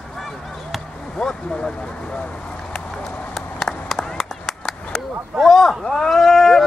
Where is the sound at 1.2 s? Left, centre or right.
Centre.